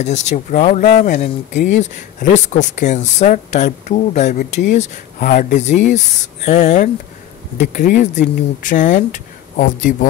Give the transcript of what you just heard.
Digestive problem and increase risk of cancer, type 2 diabetes, heart disease, and decrease the nutrient of the body.